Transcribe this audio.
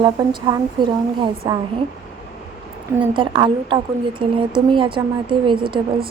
पण छान फिरवून घ्यायचं आहे. नंतर आलू टाकून घेतलेले आहे. तुम्ही याच्यामध्ये व्हेजिटेबल्स.